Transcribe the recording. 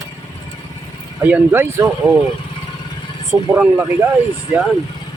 Ayan guys, oh. Sobrang laki guys, yan.